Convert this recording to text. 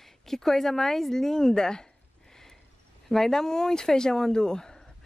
Que coisa mais linda. Vai dar muito feijão andu.